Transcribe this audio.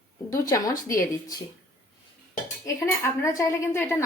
2 চামচ দিয়ে দিচ্ছি। এখানে আপনারা চাইলে কিন্তু এটা